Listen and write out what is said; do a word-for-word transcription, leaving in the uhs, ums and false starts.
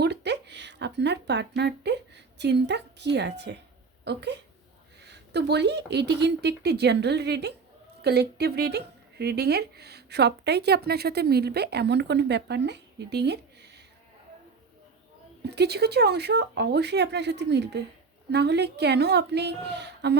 মুহূর্তে আপনার পার্টনারটির চিন্তা কী আছে। ওকে, তো বলি, এটি কিন্তু একটি general reading, collective reading. রিডিংয়ের সবটাই যে আপনার সাথে মিলবে এমন কোনো ব্যাপার নয়। রিডিংয়ের কিছু কিছু অংশ অবশ্যই আপনার সাথে মিলবে, না হলে কেন আপনি আমার।